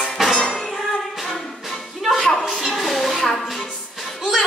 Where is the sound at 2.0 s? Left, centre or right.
Centre.